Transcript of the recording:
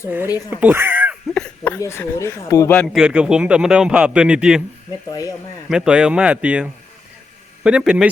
โสเด้ค่ะ ปู ปูยโสเด้ค่ะ ปูบ้านเกิดกับผมแต่มันได้มาภาพตัวนี้ตี แม่ต่อยเอามา แม่ต่อยเอามาตีเพิ่นยังเป็นแม่